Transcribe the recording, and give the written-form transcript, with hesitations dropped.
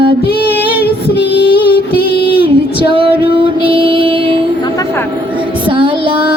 তাদের স্মৃতির চরণে সালাম।